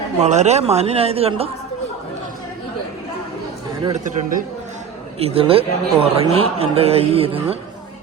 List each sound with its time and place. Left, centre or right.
0.2 s a man's voice: centre
3.8 s a man's voice: right